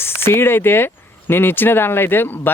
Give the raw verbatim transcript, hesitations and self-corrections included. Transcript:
Seed అయితే నేను ఇచ్చిన దానిలో అయితే.